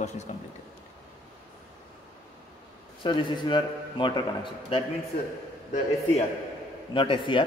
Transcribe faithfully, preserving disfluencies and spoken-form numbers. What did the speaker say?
Portion is completed. So this is your motor connection. That means uh, the S C R, not S C R.